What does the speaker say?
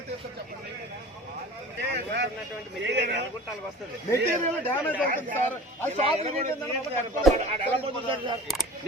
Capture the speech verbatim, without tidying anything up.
Material damage అవుతుంది sir. అది shop.